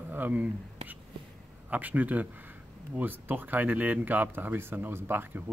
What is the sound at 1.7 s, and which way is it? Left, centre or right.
Speech, right.